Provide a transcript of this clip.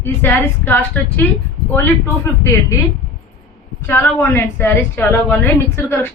ఈ శారీస్ కాస్ట్ వచ్చి ఓన్లీ 250 అండి. చాలా బాగున్నాయండి శారీస్, చాలా బాగున్నాయి. Mixed collection.